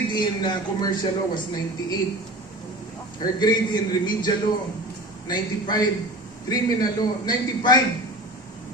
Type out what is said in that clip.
In commercial law was 98. Her grade in remedial law, 95. Criminal law, 95.